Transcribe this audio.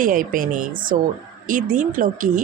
అయిపోయినాయి. సో ఈ దీంట్లోకి.